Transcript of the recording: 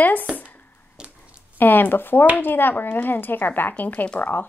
This. And before we do that, we're going to go ahead and take our backing paper off.